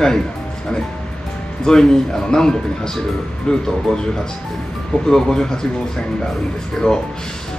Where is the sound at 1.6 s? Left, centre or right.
Centre.